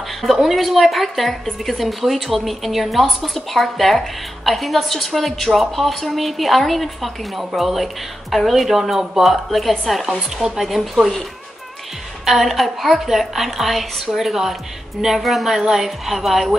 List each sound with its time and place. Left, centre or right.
0.2 s a woman's voice: centre
10.3 s speech: centre
10.6 s a woman's voice: centre
12.3 s a woman's voice: centre